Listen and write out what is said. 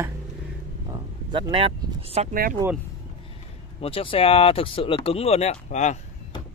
Đó, rất nét, sắc nét luôn. Một chiếc xe thực sự là cứng luôn đấy ạ. Vâng.